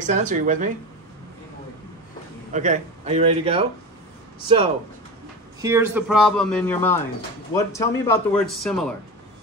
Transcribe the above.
Sense? Are you with me? Okay, are you ready to go? So, here's the problem in your mind. Tell me about the word similar.